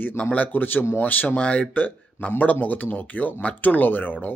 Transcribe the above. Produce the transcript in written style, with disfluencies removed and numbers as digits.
നമ്മളെക്കുറിച്ച് മോശമായിട്ട് നമ്മുടെ മുഖത്ത് നോക്കിയോ മറ്റുള്ളവരോടോ.